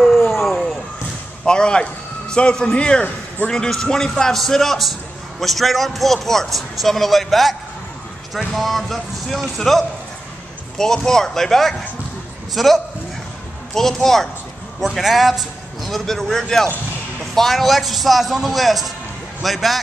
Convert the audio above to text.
All right, so from here, we're gonna do 25 sit-ups with straight arm pull-aparts. So I'm gonna lay back, straighten my arms up to the ceiling, sit up, pull apart, lay back, sit up, pull apart. Working abs, a little bit of rear delt. The final exercise on the list, lay back.